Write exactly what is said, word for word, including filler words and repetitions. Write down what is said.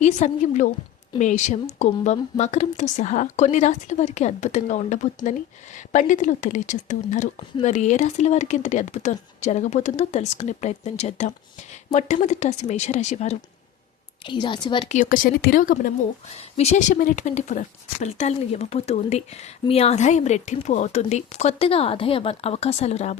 ఈ సమయంలో మేషం, కుంభం, మకరంతో సహా కొన్ని రాశుల వారికి అద్భుతంగా ఉండబోతుందని పండితులు తెలియజేస్తూ ఉన్నారు. మరి ఏ రాశుల వారికి ఎంతటి అద్భుతం జరగబోతుందో తెలుసుకునే ప్రయత్నం చేద్దాం. మొట్టమొదటి రాశి మేషరాశి వారు. ఈ రాశి వారికి యొక్క శని తిరోగమనము విశేషమైనటువంటి ఫలితాలను ఇవ్వబోతూ ఉంది. మీ ఆదాయం రెట్టింపు అవుతుంది. కొత్తగా ఆదాయ అవకాశాలు రాబో.